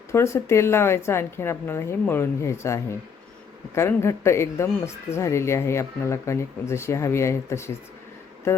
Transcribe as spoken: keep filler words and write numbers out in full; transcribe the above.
थोडंसं तेल लावायचं, आणखीन आपल्याला हे मळून घ्यायचं आहे, कारण घट्ट एकदम मस्त झालेली आहे. आपल्याला कणिक जशी हवी आहे तशीच. तर.